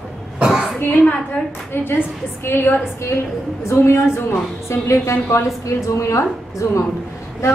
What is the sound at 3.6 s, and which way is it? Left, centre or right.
A woman's voice, left.